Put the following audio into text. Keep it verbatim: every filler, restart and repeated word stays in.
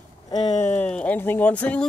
Uh, anything you want to say, Luke?